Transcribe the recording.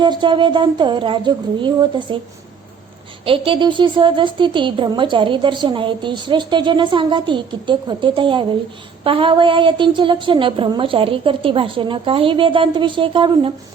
चर्चा वेदांत राजगृही होत असे. एके दिवशी सहज स्थिती ब्रह्मचारी दर्शना येती. श्रेष्ठ जन सांगाती कित्येक होते तयावेळी. पहावया यतींचे लक्षण, ब्रह्मचारी करती भाषण. काही वेदांत विषय काढून.